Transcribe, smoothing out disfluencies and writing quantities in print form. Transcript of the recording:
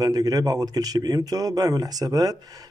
degrés، بعوض كل شيء بقيمته، بعمل حسابات.